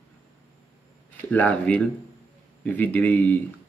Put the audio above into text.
Lave l, vide.